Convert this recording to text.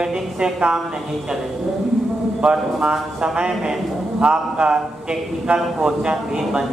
Trading से काम नहीं चलेगा। वर्तमान समय में आपका टेक्निकल क्वेश्चन भी बन।